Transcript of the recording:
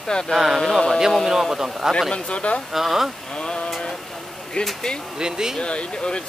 Nah, minum apa? Dia mau minum apa tuh, Uncle? Apa nih? Lemon soda. Green tea. Green tea. Ya, ini orange.